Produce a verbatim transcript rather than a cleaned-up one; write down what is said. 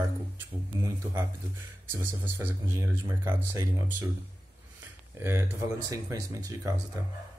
Tipo, muito rápido. Se você fosse fazer com dinheiro de mercado, sairia um absurdo. É, tô falando sem conhecimento de causa, tá?